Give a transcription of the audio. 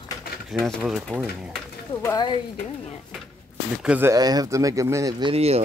Because you're not supposed to record in here. But why are you doing it? Because I have to make a minute video.